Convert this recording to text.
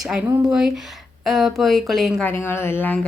അതിന് മുമ്പ് പോയി കുളിയും കാര്യങ്ങളും എല്ലാം.